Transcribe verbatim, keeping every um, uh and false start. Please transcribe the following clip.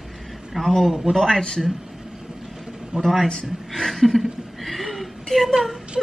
然后我都爱吃，我都爱吃。天哪！